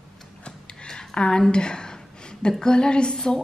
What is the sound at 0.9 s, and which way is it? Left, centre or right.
A woman's voice, centre.